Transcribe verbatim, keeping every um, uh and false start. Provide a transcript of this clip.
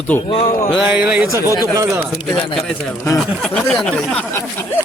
तो याचं कौतुक करा जरा.